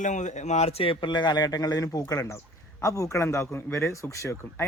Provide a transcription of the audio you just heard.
March April കാലഘട്ടങ്ങളിൽ ഇതിന് പൂക്കളുണ്ടാവും. ആ പൂക്കൾ എന്താക്കും, ഇവര് സൂക്ഷിച്ചു വെക്കും.